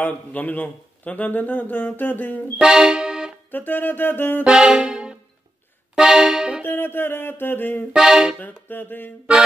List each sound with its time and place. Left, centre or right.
0.0 s speech: left
2.6 s music: centre
3.5 s speech: left
4.5 s music: centre
6.6 s a sound: left
7.9 s music: centre
8.4 s speech: left